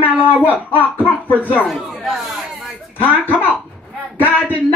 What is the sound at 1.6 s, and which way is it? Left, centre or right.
Speech, centre.